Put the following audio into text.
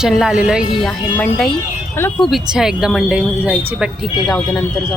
स्टेशनला आलेलो आहे. ही आहे मंडई. मला खूप इच्छा आहे एकदा मंडईमध्ये जायची, बट ठीक आहे, जाऊ दे, नंतर जाऊ.